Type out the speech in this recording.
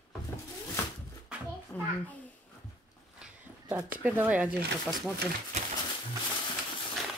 Угу. Так, теперь давай одежду посмотрим.